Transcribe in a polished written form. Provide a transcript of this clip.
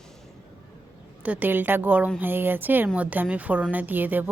তো তেলটা গরম হয়ে গেছে, এর মধ্যে আমি ফোড়নে দিয়ে দেব।